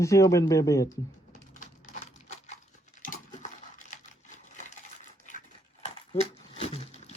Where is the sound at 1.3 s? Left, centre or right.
Left.